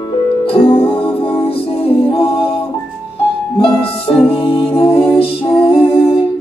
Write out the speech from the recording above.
Covers it all, my sin and shame.